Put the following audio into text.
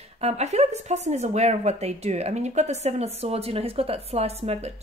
I feel like this person is aware of what they do. I mean, you've got the Seven of Swords, you know, he's got that sly smirk that